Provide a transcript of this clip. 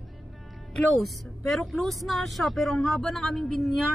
Close. Pero close nga siya. Pero ang haba ng aming.